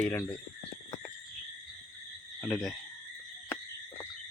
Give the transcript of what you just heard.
വെയിലുണ്ട്, കണ്ടില്ലേ?